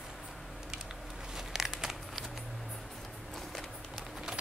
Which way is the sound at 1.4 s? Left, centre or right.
Centre.